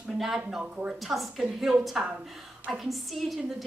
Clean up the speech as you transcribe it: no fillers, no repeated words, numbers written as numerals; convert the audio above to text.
Monadnock or a Tuscan hill town. I can see it in the